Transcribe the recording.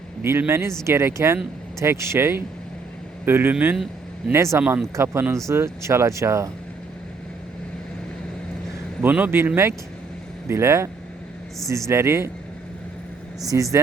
Bilmeniz gereken tek şey ölümün ne zaman kapınızı çalacağı. Bunu bilmek bile sizleri sizden